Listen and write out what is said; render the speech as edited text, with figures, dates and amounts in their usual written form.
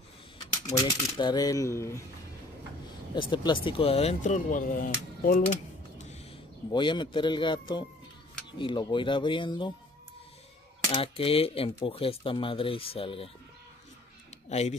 Voy a quitar este plástico de adentro, el guardapolvo. Voy a meter el gato y lo voy a ir abriendo a que empuje esta madre y salga. Ahí.